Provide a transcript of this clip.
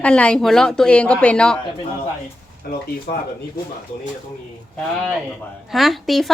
อะไรหัวเราะตัวเองก็เป็นเนาะ จะเป็นต้องใส่ ถ้าเราตีฝ้าแบบนี้ปุ๊บอ่ะตรงนี้จะต้องมี ใช่ ระบาย ฮะ ตี